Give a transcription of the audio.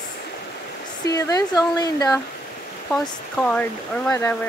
See, there's only in the postcard or whatever.